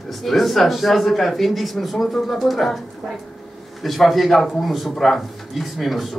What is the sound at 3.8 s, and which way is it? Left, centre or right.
A man's voice, centre.